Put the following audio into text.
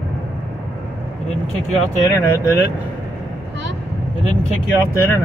It didn't kick you off the internet, did it? Huh? It didn't kick you off the internet.